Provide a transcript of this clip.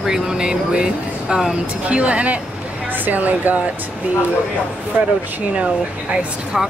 Lemonade with tequila in it. Stanley got the Freddochino iced coffee.